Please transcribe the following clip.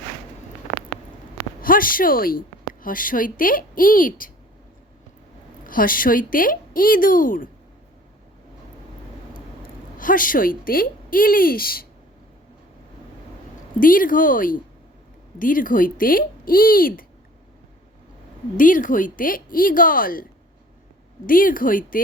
হর্ষই, হর্ষইতে ইট, হর্ষইতে ইঁদুর, হর্ষইতে ইলিশ। দীর্ঘই, দীর্ঘইতে ঈদ, দীর্ঘইতে ঈগল, দীর্ঘইতে।